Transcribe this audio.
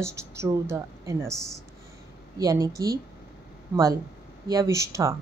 Through the anus, यानी कि मल या विष्ठा।